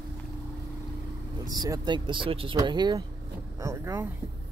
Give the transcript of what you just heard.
Let's see, I think the switch is right here. There we go.